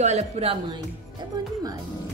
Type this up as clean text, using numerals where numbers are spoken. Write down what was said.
Olha por a mãe. É bom demais.